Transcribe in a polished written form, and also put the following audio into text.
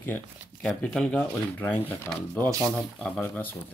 Capital का और एक ड्राइंग का अकाउंट, दो अकाउंट हमारे पास होते हैं।